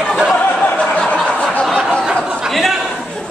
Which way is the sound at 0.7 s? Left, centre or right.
Left.